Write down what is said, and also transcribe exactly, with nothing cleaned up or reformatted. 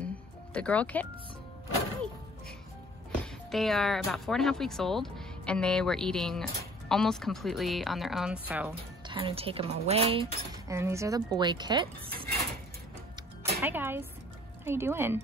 The girl kits, hi. They are about four and a half weeks old, and they were eating almost completely on their own, so time to take them away. And these are the boy kits. Hi guys, how you doing?